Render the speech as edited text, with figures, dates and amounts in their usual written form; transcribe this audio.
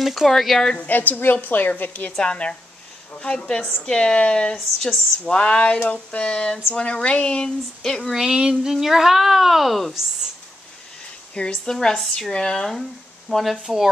In the courtyard. It's a RealPlayer, Vicky. It's on there. Hibiscus, just wide open. So when it rains, it rains in your house. Here's the restroom. 1 of 4.